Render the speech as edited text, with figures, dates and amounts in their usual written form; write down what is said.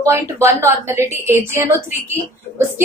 0.1 normality AgNO3 की। उसके